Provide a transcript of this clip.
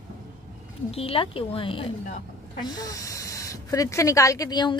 गीला क्यों है ये? ठंडा। ठंडा। फ्रिज से निकाल के दिए होंगे।